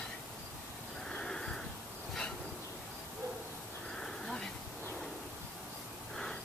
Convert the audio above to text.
11.